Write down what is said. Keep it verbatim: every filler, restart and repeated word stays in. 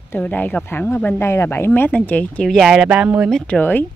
Từ đây cọc thẳng qua bên đây là bảy mét anh chị, chiều dài là ba mươi mét rưỡi.